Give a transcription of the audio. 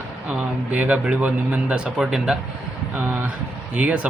ಬೇಗ ಬೆಳಿಬೋದು ನಿಮ್ಮಿಂದ ಸಪೋರ್ಟಿಂದ. ಹೀಗೆ.